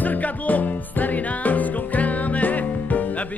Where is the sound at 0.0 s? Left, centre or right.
Left.